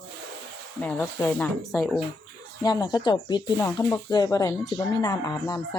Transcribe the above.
แม่เลาเกยน้ำใส่โอ่ง ยามนั้นเขาเจ้าปิดพี่น้อง คันบ่เกยบ่ได้ มันสิบ่มีน้ำอาบน้ำใช้